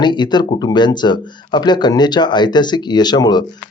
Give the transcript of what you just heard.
आणि इतर कुटुंबियांचं आपल्या कन्येच्या ऐतिहासिक यशामुळं.